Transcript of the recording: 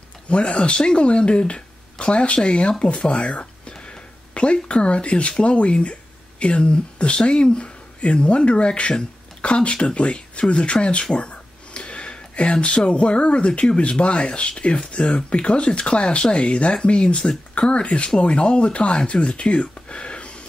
When a single-ended Class A amplifier, plate current is flowing in one direction constantly through the transformer. And so wherever the tube is biased, because it's Class A, that means the current is flowing all the time through the tube.